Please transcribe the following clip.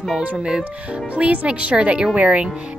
Moles removed, please make sure that you're wearing